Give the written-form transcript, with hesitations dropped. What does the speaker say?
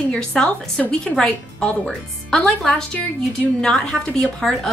Yourself so we can write all the words. Unlike last year, you do not have to be a part of